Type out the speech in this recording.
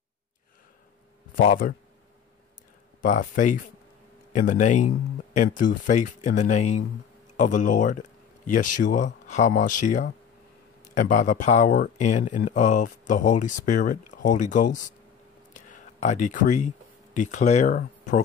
Father, by faith in the name and through faith in the name of the Lord Yeshua HaMashiach, and by the power in and of the Holy Spirit, Holy Ghost, I decree, declare, proclaim.